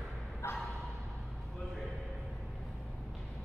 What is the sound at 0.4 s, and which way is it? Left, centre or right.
Bow-wow, left.